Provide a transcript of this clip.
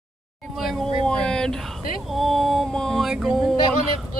Oh my god. See? Oh my god. That one.